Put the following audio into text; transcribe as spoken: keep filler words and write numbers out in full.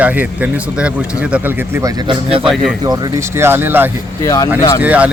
आहेत त्यांनी सुद्धा ह्या गोष्टीची दखल घेतली पाहिजे, कारण ह्या घेतली पाहिजे. जागेवरती ऑलरेडी स्टे आलेला आहे ते आणलं आम्ही. आणि स्टे आले.